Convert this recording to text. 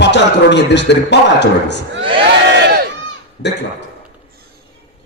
পাচার করে নিয়ে দেশ থেকে পালায় চলে গেছে। দেখলাম।